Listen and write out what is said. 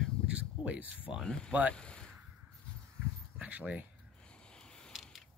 Which is always fun, but actually,